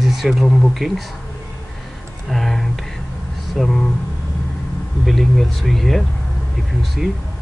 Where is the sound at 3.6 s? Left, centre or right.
Centre.